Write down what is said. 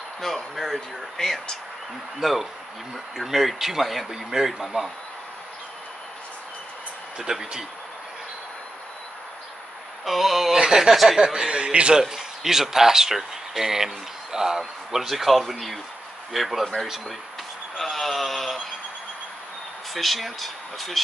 No, I married your aunt. No, you're married to my aunt, but you married my mom. The WT. Oh, WT. Oh, yeah. He's a pastor, and what is it called when you're able to marry somebody? Officiant?